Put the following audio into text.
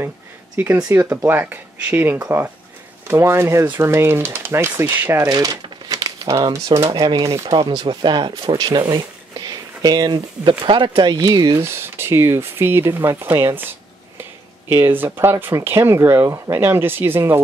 So you can see with the black shading cloth, the wine has remained nicely shadowed, so we're not having any problems with that, fortunately. And the product I use to feed my plants is a product from ChemGrow. Right now I'm just using the